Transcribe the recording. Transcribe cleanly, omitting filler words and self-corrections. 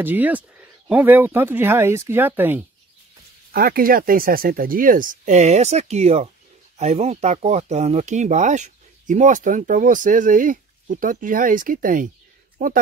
Dias. Vamos ver o tanto de raiz que já tem. A que já tem 60 dias é essa aqui, ó. Aí vão estar cortando aqui embaixo e mostrando para vocês aí o tanto de raiz que tem. Vão estar